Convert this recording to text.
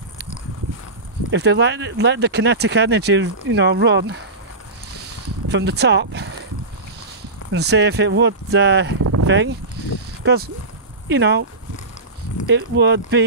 If they let the kinetic energy, you know, run from the top and see if it would thing, because, you know, it would be.